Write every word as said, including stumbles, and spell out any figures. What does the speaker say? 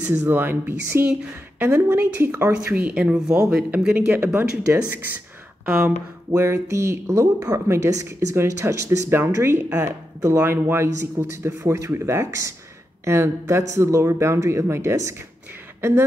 Is the line B C. And then when I take R three and revolve it, I'm gonna get a bunch of disks um, where the lower part of my disk is gonna touch this boundary at the line y is equal to the fourth root of x, and that's the lower boundary of my disk. And then